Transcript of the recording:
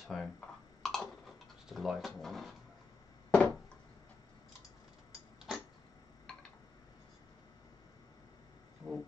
Tone, just a lighter one. Oh.